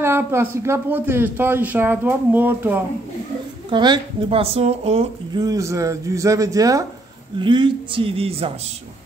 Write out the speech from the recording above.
La plastique la protège toi, Isha, toi, moi, toi. Correct? Nous passons au user. User veut dire l'utilisation.